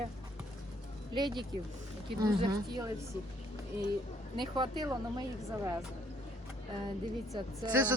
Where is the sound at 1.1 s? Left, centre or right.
Centre.